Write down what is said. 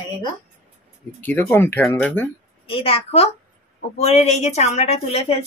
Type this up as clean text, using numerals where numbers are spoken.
কিরকম ঠ্যাং দেখবে। এই দেখো উপরের এই যে চামড়াটা তুলে ফেলছে।